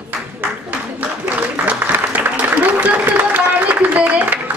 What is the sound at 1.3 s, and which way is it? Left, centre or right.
Applause, right.